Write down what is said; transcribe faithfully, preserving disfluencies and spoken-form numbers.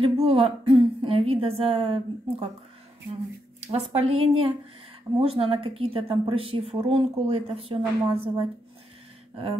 Любого вида за, ну как, воспаления можно на какие-то там прыщи, фурункулы это все намазывать.